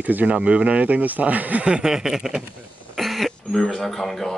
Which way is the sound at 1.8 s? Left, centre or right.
Centre.